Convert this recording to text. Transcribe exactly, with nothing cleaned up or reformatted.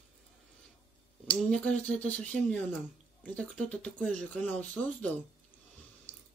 Мне кажется, это совсем не она. Это кто-то такой же канал создал.